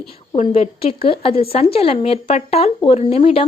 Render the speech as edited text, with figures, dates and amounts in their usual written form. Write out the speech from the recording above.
உன் வெற்றிக்கு அதில் சஞ்சலம் ஏற்பட்டால் ஒரு நிமிடம்.